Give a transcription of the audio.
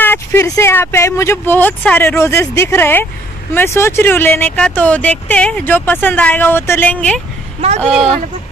आज फिर से यहाँ पे आई, मुझे बहुत सारे रोजेस दिख रहे हैं। मैं सोच रही हूँ लेने का, तो देखते हैं, जो पसंद आएगा वो तो लेंगे।